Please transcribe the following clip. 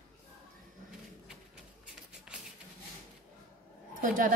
तो ज़्यादा।